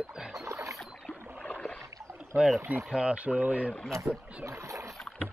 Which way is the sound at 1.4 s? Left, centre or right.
Left.